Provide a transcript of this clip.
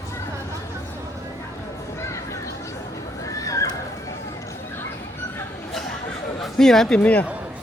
นี่ร้านไอติมนี่ไง